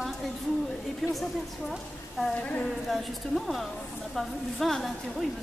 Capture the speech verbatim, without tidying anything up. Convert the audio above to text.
Êtes-vous... Et puis on s'aperçoit euh, que bah, justement, on n'a pas vu le vin à l'interro, il me